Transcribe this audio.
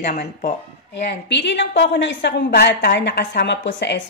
Naman po. Ayan, pili lang po ako ng isa kong bata na kasama po sa